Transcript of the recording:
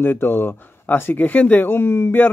De todo. Así que, gente, un viernes.